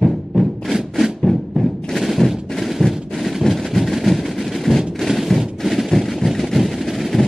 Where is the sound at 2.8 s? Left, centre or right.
Centre.